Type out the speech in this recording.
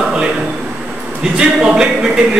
କଲେ ନାହିଁ। ନିଜେ ପବ୍ଲିକ ମିଟିଂରେ।